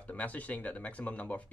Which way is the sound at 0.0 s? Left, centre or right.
Left.